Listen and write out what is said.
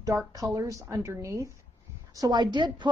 dark colors underneath. So I did put